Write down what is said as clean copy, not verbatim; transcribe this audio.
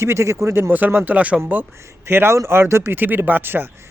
পৃথিবী থেকে কোনোদিন মুসলমান তোলা সম্ভব? ফেরাউন অর্ধ পৃথিবীর বাদশাহ।